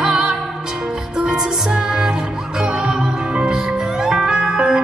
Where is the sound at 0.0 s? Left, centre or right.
Centre.